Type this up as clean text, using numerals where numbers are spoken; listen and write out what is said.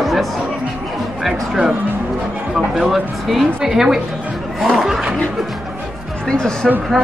This extra mobility. Wait, here we. Oh. These things are so cramped.